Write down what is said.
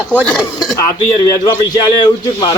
આ તો યાર વ્યાજમાં પૈસા આલે એવું જ છે કે મારા.